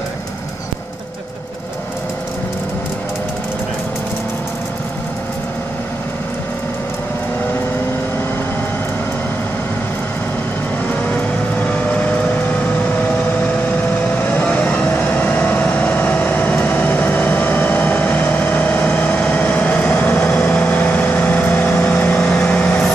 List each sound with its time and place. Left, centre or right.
10.9 s vehicle: left
14.1 s vehicle: left